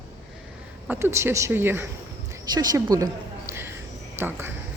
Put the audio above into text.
А тут ще що є. Що ще буде? Так.